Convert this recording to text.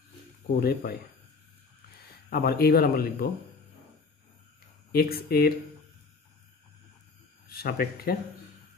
করে পাই। আবার এইবার আমরা লিখব এক্স এর সাপেক্ষে।